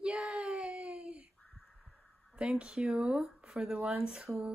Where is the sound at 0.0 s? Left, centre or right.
Centre.